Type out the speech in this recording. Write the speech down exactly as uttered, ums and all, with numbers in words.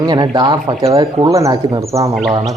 എങ്ങനെ ഡാർഫാക്കി, അതായത് കുള്ളനാക്കി നിർത്താമെന്നുള്ളതാണ്.